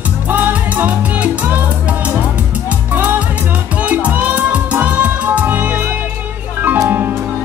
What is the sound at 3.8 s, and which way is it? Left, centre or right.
Music, right.